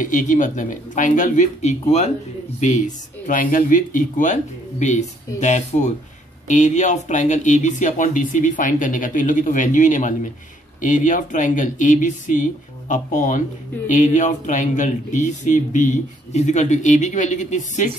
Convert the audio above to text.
एक ही मतलब है, triangle with equal base, triangle with equal base. Therefore area of triangle ABC upon DCB find करने का, तो इन लोग की तो वैल्यू ही नहीं मालूम है। Area of triangle ABC upon area of triangle DCB is equal to AB की वैल्यू कितनी, 6।